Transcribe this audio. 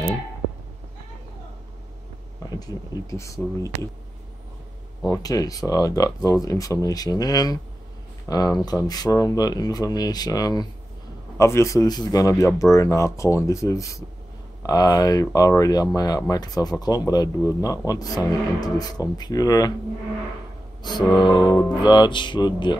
1983. Okay, so I got those information in and confirm that information. Obviously, this is gonna be a burner account. I already have my Microsoft account, but I do not want to sign it into this computer. So that should get